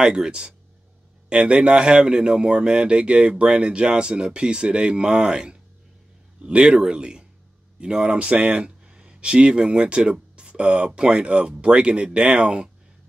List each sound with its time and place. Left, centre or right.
0.0 s speech: centre